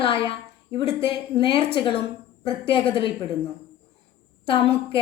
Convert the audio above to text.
ഇവിടുത്തെ നേർച്ചകളും പ്രത്യേകതകളിൽപ്പെടുന്നു. തമുക്ക്.